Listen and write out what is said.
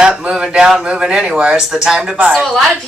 Up, moving down, moving anywhere. It's the time to buy. So a lot of